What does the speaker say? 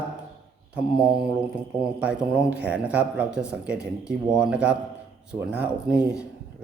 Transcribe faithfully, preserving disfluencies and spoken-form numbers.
ถ้ามองลงตรงๆลงไปตรงร่องแขนนะครับ เราจะสังเกตเห็นจีวรนะครับ ส่วนหน้าอกนี่